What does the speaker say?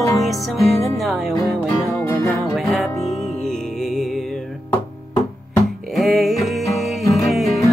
Yes, I'm in the night when we know when now we're happy here. Hey.